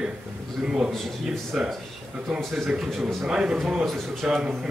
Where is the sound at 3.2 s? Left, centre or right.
Centre.